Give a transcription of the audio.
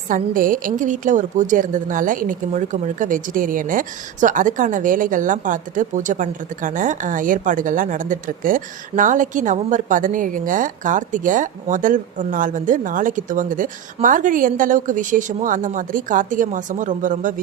Sunday எங்கள் வீட்டில் ஒரு பூஜை இருந்ததுனால இன்றைக்கி முழுக்க முழுக்க வெஜிடேரியனு. ஸோ அதுக்கான வேலைகள்லாம் பார்த்துட்டு பூஜை பண்ணுறதுக்கான ஏற்பாடுகள்லாம் நடந்துகிட்ருக்கு. நாளைக்கு நவம்பர் 17ங்க, கார்த்திகை முதல் நாள் வந்து நாளைக்கு துவங்குது. மார்கழி எந்த அளவுக்கு விசேஷமோ அந்த மாதிரி கார்த்திகை மாதமும் ரொம்ப ரொம்ப.